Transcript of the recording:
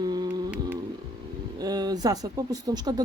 Zasad. Po prostu na przykład.